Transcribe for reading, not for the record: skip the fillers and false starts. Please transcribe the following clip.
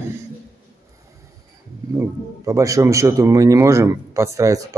Ну, по большому счету мы не можем подстраиваться.